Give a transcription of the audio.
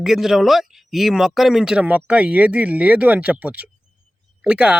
తగ్గించడంలో ఈ మొక్కను మించిన మొక్క ఏదీ లేదు అని చెప్పొచ్చు. ఇక.